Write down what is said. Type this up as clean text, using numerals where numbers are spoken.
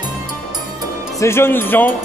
Ces jeunes gens